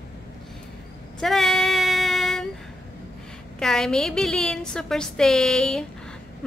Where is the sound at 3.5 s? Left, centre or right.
Centre.